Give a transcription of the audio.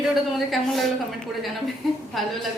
ভিডিওটা তোমাদের কেমন লাগলো কমেন্ট করে জানাবে, ভালো লাগলো।